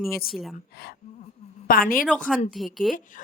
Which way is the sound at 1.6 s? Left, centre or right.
Left.